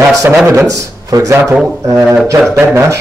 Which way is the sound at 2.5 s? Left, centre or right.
Right.